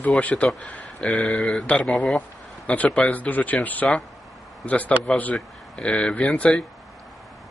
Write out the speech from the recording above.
Odbyło się to darmowo. Naczepa jest dużo cięższa. Zestaw waży więcej.